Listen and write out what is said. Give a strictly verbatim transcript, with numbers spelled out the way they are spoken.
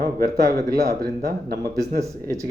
ವ್ಯರ್ಥ ಆಗೋದಿಲ್ಲ. ಅದರಿಂದ ನಮ್ಮ ಬಿಸ್ನೆಸ್ ಹೆಚ್ಚಿಗೆ.